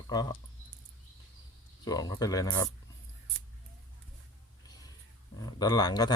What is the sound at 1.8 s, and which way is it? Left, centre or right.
Speech, centre.